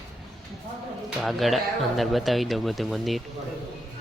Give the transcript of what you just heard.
તો આગળ અંદર બતાવી દઉં બધું મંદિર.